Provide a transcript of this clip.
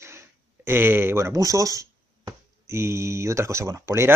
Bueno, buzos y otras cosas, bueno, poleras.